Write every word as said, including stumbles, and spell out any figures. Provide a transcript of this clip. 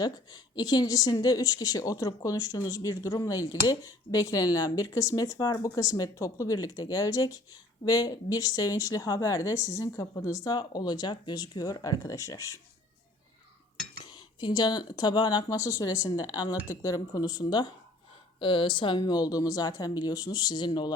İkincisinde üç kişi oturup konuştuğunuz bir durumla ilgili beklenilen bir kısmet var. Bu kısmet toplu birlikte gelecek ve bir sevinçli haber de sizin kapınızda olacak gözüküyor arkadaşlar. Fincan tabağın akması süresinde anlattıklarım konusunda e, samimi olduğumu zaten biliyorsunuz, sizinle olan.